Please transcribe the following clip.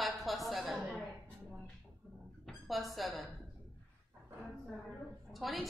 Plus 7. Plus 7. 22.